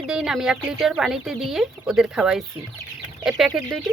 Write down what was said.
দিন আমি 1 লিটার পানিতে দিয়ে ওদের খাওয়াইছি। এই প্যাকেট দুইটি।